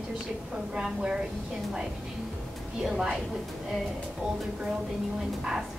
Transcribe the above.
Mentorship program where you can like be allied with an older girl than you and ask.